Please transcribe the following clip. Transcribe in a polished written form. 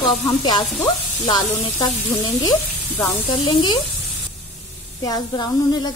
तो अब हम प्याज को लाल होने तक भूनेंगे, ब्राउन कर लेंगे। प्याज ब्राउन होने लग।